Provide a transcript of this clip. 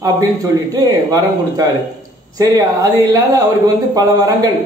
அப்படின்னு சொல்லிட்டு வரம் கொடுத்தாரு. சரி, அது இல்லாத அவருக்கு வந்து பல வரங்கள்.